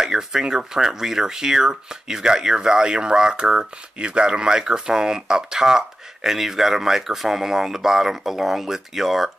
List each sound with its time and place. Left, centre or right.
0.0 s speech: centre